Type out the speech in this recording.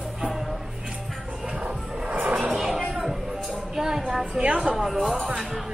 你要什么卤肉饭？是不是？